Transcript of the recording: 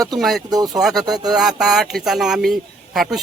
तुम्हाला एकदम स्वागत आहे. तर आता आठली चाललो आम्ही खाटू.